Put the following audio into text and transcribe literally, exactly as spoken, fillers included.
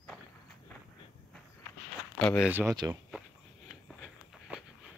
Over there as well too.